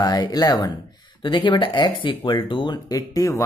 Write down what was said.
By 11। तो देखिए बेटा x equal to 81।